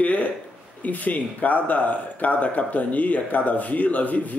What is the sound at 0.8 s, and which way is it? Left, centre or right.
Speech, left.